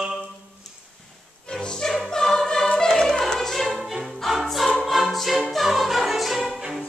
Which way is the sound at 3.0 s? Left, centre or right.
Centre.